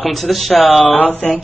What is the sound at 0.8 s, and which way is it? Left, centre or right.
Speech, left.